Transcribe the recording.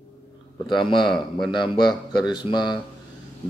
Pertama, menambah karisma.